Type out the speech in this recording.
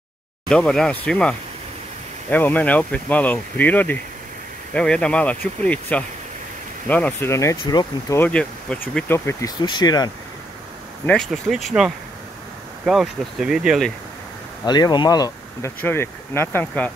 Dobar dan svima, evo mene opet malo u prirodi, evo jedna mala ćuprijica, nadam se da neću roknut ovdje pa ću biti opet isuširan. Nešto slično kao što ste vidjeli, ali evo malo da čovjek natanka.